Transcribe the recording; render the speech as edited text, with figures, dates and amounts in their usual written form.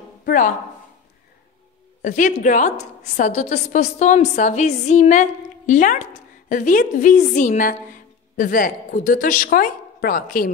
Pra, 10 gradë, sa do të spostohem, sa vizime lart, 10 vizime. Dhe ku do të shkoj? Pra, kemi.